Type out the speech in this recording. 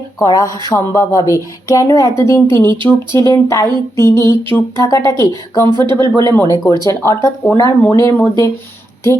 করা সম্ভব হবে। কেন এতদিন তিনি চুপ ছিলেন? তাই তিনি চুপ থাকাটাকেই কমফোর্টেবল বলে মনে করছেন। অর্থাৎ ওনার মনের মধ্যে থেকে।